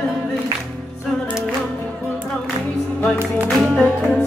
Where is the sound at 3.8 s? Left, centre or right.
Centre.